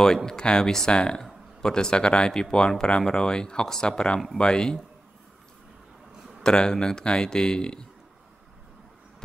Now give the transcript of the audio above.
ចខែវិសាខ ពុទ្ធសករាជ2568 ត្រូវនឹងថ្ងៃទី